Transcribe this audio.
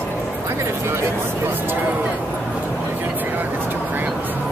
I gotta feed you. It's too, you know, it's too cramped.